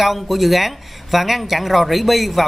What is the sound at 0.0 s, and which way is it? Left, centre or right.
Speech, centre.